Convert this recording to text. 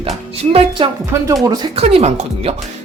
신발장 보편적으로 세 칸이 많거든요.